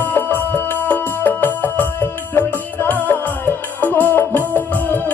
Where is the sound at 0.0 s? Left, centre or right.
Left.